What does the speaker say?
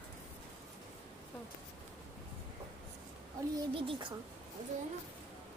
और ये भी दिखा जो है ना।